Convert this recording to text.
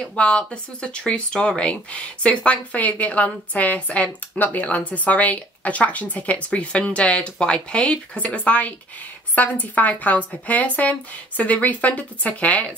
Well, this was a true story. So thankfully the Atlantis, not the Atlantis, sorry, Attraction Tickets refunded what I paid, because it was like £75 per person. So they refunded the tickets.